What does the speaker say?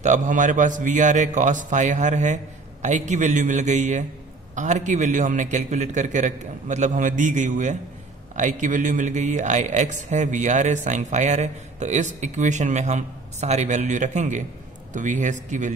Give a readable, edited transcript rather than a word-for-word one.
तो अब हमारे पास VRA cos phi r है, आई की वैल्यू मिल गई है, आर की वैल्यू हमने कैलकुलेट करके रख, मतलब हमें दी गई हुई है, आई की वैल्यू मिल गई है, I x है, VRA sine phi r है। तो इस इक्वेशन में हम सारी वैल्यू रखेंगे तो वी एस की वैल्यू।